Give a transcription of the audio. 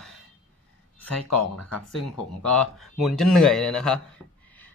ไส้กรองนะครับ ซึ่งผมก็หมุนจนเหนื่อยเลยนะครับ